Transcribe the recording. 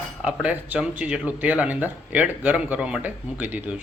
આપણે ચમચી જેટલું તેલ આની અંદર એડ ગરમ કરવા માટે મૂકી દીધું છે.